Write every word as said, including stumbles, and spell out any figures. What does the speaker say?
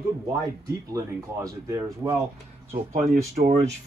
Good wide, deep linen closet there as well. So plenty of storage.